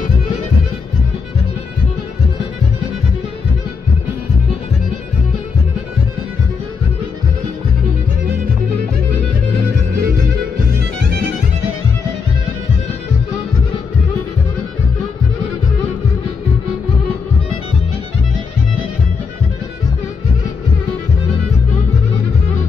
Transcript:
(no speech)